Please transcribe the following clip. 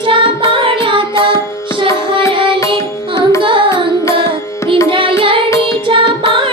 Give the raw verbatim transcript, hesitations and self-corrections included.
पाण्यात शहरले अंग अंग, इंद्रायणीच्या.